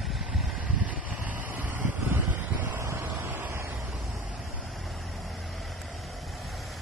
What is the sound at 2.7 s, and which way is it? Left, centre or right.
Wind, right.